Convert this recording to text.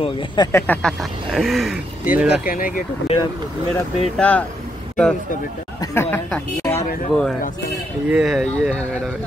हो गया। तेल का कहना है कि मेरा बेटा उसका बेटा वो है, ये है मेरा बेटा।